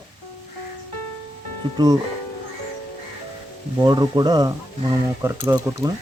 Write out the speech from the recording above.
చుట్టూ బార్డర్ కూడా మనము కరెక్ట్గా కొట్టుకుని.